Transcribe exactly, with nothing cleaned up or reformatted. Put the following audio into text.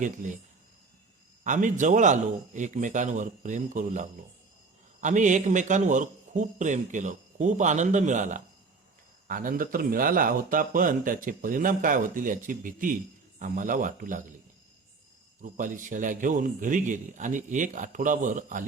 घेतले. आम्ही जवळ आलो, एकमेकांवर प्रेम करू लागलो. आम्ही एकमेकांवर खूप प्रेम केलं, खूप आनंद मिळाला. आनंद तर मिळाला होता, पण त्याचे परिणाम काय होतील याची भीती आम्हाला वाटू लागली. रुपाली शेळ्या घेऊन घरी गेली आणि एक आठवडाभर आली.